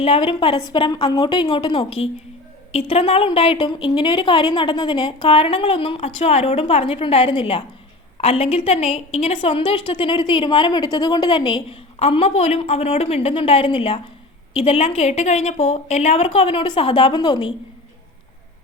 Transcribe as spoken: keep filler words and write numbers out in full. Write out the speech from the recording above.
എല്ലാവരും പരസ്പരം അങ്ങോട്ടും ഇങ്ങോട്ടും നോക്കി. ഇത്ര നാളുണ്ടായിട്ടും ഇങ്ങനെയൊരു കാര്യം നടന്നതിന് കാരണങ്ങളൊന്നും അച്ചു ആരോടും പറഞ്ഞിട്ടുണ്ടായിരുന്നില്ല. അല്ലെങ്കിൽ തന്നെ ഇങ്ങനെ സ്വന്തം ഇഷ്ടത്തിനൊരു തീരുമാനമെടുത്തത് കൊണ്ട് തന്നെ അമ്മ പോലും അവനോട് മിണ്ടുന്നുണ്ടായിരുന്നില്ല. ഇതെല്ലാം കേട്ട് കഴിഞ്ഞപ്പോൾ എല്ലാവർക്കും അവനോട് സഹതാപം തോന്നി.